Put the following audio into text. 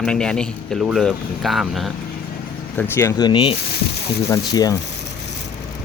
แดงๆนี่จะรู้เลยเป็นก้ามนะฮะ กันเชียงคืนนี้นี่คือกันเชียง